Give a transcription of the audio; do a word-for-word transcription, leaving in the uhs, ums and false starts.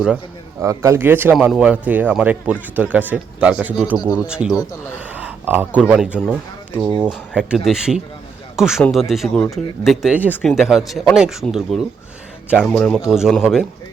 কাল গিয়েছিলাম আনোয়ারাতে আমার এক পরিচিতের কাছে, তার কাছে দুটো গরু ছিল কোরবানির জন্য। তো একটি দেশি, খুব সুন্দর দেশি গরুটি দেখতে, এই যে স্ক্রিন দেখা যাচ্ছে, অনেক সুন্দর গরু, চার মনের মতো ওজন হবে।